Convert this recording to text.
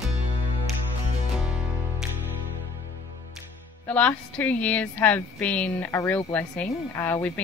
The last 2 years have been a real blessing. We've been